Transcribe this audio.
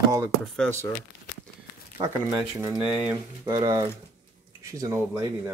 Alcoholic professor. Not going to mention her name, but she's an old lady now.